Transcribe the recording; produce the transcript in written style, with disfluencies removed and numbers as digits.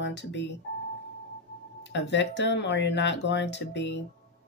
To be a victim, or you're not going to be